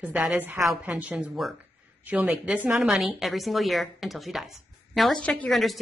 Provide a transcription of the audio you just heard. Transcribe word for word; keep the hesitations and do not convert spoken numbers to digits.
Because that is how pensions work. She will make this amount of money every single year until she dies. Now let's check your understanding.